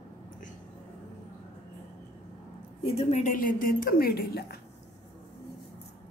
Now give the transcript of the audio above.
ಇದು ಮಿಡಿಲ್ ಇದ್ದಿದ್ದು ಮಿಡಿಲ್.